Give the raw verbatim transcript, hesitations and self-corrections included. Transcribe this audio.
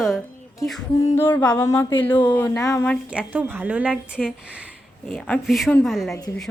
কি সুন্দর বাবা মা পেলো না, আমার এত ভালো লাগছে, আমার ভীষণ ভালো লাগছে, ভীষণ।